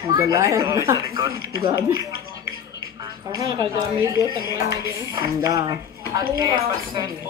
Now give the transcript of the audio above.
Ang galayad na. Grabe. Parang nakagamigo sa mga na diyan. Ang ga. Ate, pasend.